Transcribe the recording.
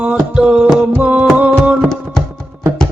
মতো মন।